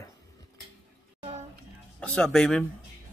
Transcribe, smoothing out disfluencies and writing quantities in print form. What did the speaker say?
What's up, baby?